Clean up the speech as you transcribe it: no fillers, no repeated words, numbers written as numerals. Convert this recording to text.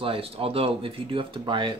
Sliced. Although, if you do have to buy it,